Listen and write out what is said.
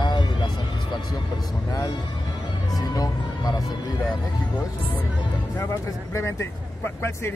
La satisfacción personal, sino para servir a México. Eso es muy importante. Brevemente, ¿cuál sería?